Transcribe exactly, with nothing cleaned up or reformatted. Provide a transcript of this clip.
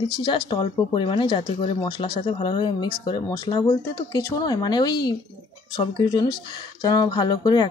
দিচ্ছি জাস্ট অল্প পরিমাণে, যাতে করে মশলার সাথে ভালোভাবে মিক্স করে। মশলা বলতে তো কিছু নয়, মানে ওই সব কিছু জিনিস যেন ভালো করে।